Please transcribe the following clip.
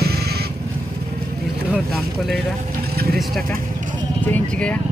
ᱱᱤᱛᱚᱜ ᱦᱚᱸ ᱫᱟᱢ ᱠᱚ ᱞᱟᱹᱭᱫᱟ 30 ᱴᱟᱠᱟ᱾ ᱪᱮᱫ ᱤᱧ ᱪᱤᱠᱟᱹᱭᱟ?